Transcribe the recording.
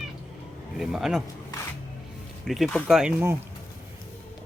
Lima ano? Dito yung pagkain mo.